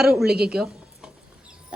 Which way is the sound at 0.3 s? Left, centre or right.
Right.